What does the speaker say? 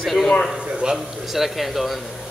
What? He said I can't go in there.